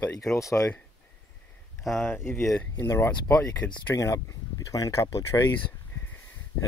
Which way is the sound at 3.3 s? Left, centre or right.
Centre.